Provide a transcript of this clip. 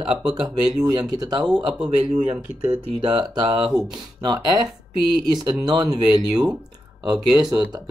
Apakah value yang kita tahu, apa value yang kita tidak tahu. Now, FP is a non-value. Okay, so tak.